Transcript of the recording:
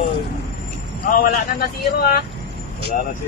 Oh, wala na na zero ah. Wala na si